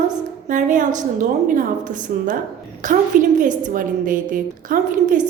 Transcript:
Merve Yalçın'ın doğum günü haftasında Cannes Film Festivali'ndeydi. Cannes Film Festivali.